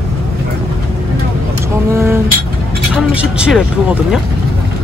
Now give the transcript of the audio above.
저는 37F거든요?